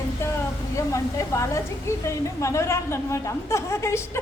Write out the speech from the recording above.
ఎంత ప్రియం అంటే బాలాజీకి నేను మనవరాలను అనమాట, అంత ఇష్టం.